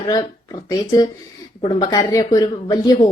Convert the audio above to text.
പ്രത്യേകിച്ച് കുടുംബക്കാരുടെയൊക്കെ ഒരു വലിയ